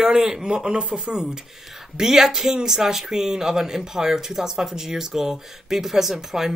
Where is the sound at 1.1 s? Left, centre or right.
Centre.